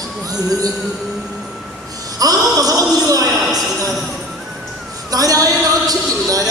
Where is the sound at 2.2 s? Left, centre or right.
Right.